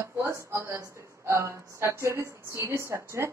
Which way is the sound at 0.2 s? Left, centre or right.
Right.